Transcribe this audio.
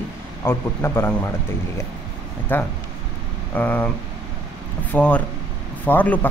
ಔಟ್ಪುಟ್ನ ಬರಂಗೆ ಮಾಡುತ್ತೆ ಇಲ್ಲಿಗೆ, ಆಯಿತಾ? For loop.